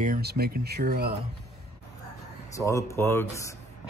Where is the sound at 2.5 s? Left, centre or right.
Centre.